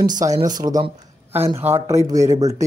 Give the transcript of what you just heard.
Sinus rhythm and heart rate variability.